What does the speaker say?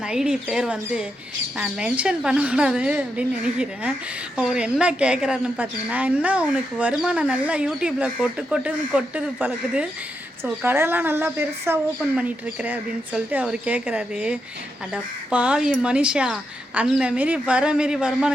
ID பேர் வந்து நான் மென்ஷன் பண்ணக்கூடாது அப்படின்னு நினைக்கிறேன். அவர் என்ன கேட்குறாருன்னு பார்த்தீங்கன்னா, என்ன உனக்கு வருமானம் நல்லா யூடியூப்பில் கொட்டு கொட்டுன்னு கொட்டுது பழக்குது, ஸோ கடையெல்லாம் நல்லா பெருசாக ஓப்பன் பண்ணிகிட்ருக்கிற அப்படின்னு சொல்லிட்டு அவர் கேட்குறாரு. அட பாவி மனுஷா, அந்த மாரி வர மாரி வருமானம்.